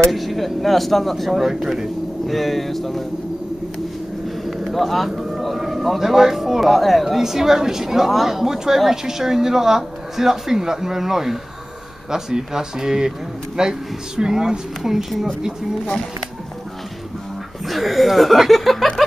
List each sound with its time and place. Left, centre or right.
0.1 s speech: centre
4.6 s speech: centre
7.2 s speech: centre
17.6 s speech: centre